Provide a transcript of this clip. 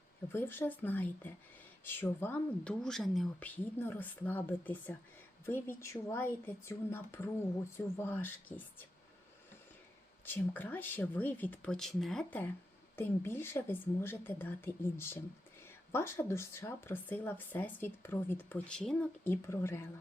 Ви вже знаєте, що вам дуже необхідно розслабитися. Ви відчуваєте цю напругу, цю важкість. Чим краще ви відпочнете, тим більше ви зможете дати іншим. Ваша душа просила Всесвіт про відпочинок і про релакс.